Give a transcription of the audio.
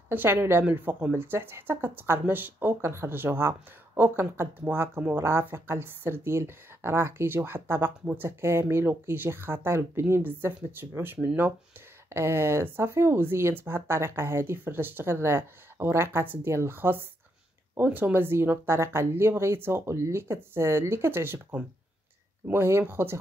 كنشعلوا عليها من الفوق ومن التحت حتى كتقرمش وكنخرجوها وكنقدموها كمرافقه للسردين. راه كيجي واحد الطبق متكامل وكيجي خطير بنين بزاف ما تشبعوش منه. صافي. وزينت بهذه الطريقة هذه، فرشت غير وريقات ديال الخس، وأنتم زينوا بالطريقة اللي بغيتو واللي كتعجبكم. المهم خوتي.